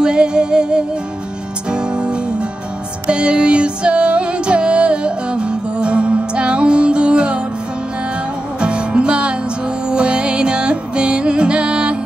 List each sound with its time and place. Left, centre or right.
0.0 s music: right
8.5 s music: right